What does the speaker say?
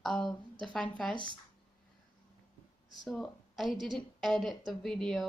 of the FanFest. So I didn't edit the video.